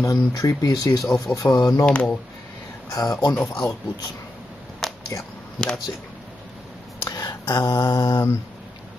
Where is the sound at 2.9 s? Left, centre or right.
Left.